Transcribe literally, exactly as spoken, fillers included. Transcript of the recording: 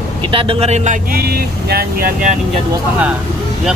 Kita dengerin lagi nyanyiannya Ninja dua setengah. Biar